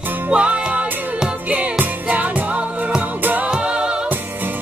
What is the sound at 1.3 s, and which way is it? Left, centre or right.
Music, right.